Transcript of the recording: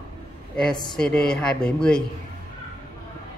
ECD 270.